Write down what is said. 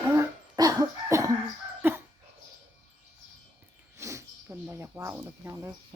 เพิ่นบ่อยากเว้าเด้อพี่น้องเด้อ.